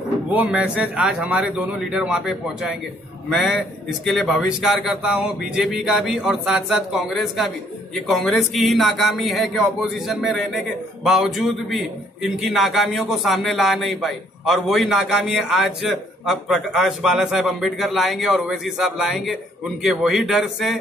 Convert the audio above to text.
वो मैसेज आज हमारे दोनों लीडर वहां पे पहुंचाएंगे। मैं इसके लिए बहिष्कार करता हूं बीजेपी का भी और साथ साथ कांग्रेस का भी। ये कांग्रेस की ही नाकामी है कि ऑपोजिशन में रहने के बावजूद भी इनकी नाकामियों को सामने ला नहीं पाई, और वही नाकामी आज प्रकाश बाला साहेब अम्बेडकर लाएंगे और ओवैसी साहब लाएंगे। उनके वही डर से।